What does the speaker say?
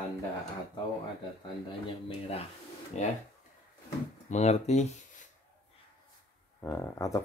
Tanda atau ada tandanya merah ya, mengerti? Nah, atau.